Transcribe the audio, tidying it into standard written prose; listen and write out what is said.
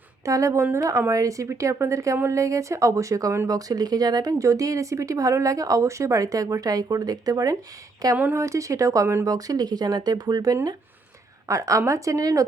তাহলে বন্ধুরা, আমার এই রেসিপিটি আপনাদের কেমন লেগেছে অবশ্যই কমেন্ট বক্সে লিখে জানাবেন। যদি এই রেসিপিটি ভালো লাগে অবশ্যই বাড়িতে একবার ট্রাই করে দেখতে পারেন। কেমন হয়েছে সেটাও কমেন্ট বক্সে লিখে জানাতে ভুলবেন না। আর আমার চ্যানেলে